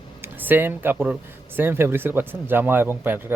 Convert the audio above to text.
Same কাপড়, same ফেব্রিক্সের পাচ্ছেন জামা এবং প্যান্টের।